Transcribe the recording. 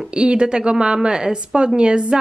I do tego mam spodnie z